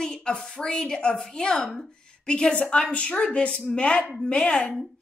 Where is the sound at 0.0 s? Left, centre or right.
Centre.